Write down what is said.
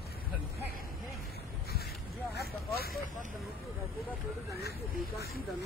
Yeah, have the also cut the notice, I told the notice, you can see the.